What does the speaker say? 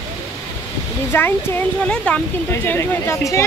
Design change হলে দাম কিন্তু চেঞ্জ হয়ে যাচ্ছে।